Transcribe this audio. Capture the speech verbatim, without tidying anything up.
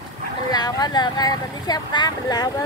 Mình lòn qua lòn ra mình đi xe ông ta mình lòn.